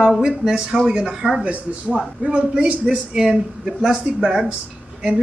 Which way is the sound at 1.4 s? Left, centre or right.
Right.